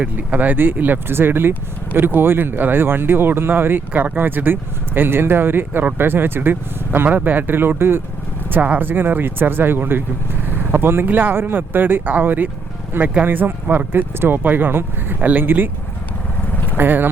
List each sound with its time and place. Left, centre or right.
0.0 s speech: right
8.4 s speech: right
16.7 s speech: right